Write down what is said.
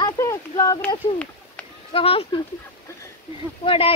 ଆସେ, ବ୍ଲଗରେ ଅଛୁ, କହ। କୁଆଡ଼େ?